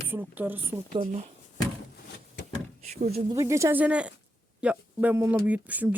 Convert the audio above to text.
Suluklarla. İş göreceğiz. Bu da geçen sene ya ben bununla büyütmüştüm.